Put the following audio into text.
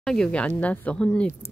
여기 안 났어. 혼잎.